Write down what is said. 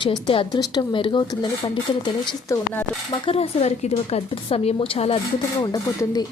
చేస్తే అదృష్టం మెరుగవుతుందని పండితులు తెలియజేస్తూ ఉన్నారు. మకర రాశి వారికి ఇది ఒక అద్భుత సమయము, చాలా అద్భుతంగా ఉండబోతుంది.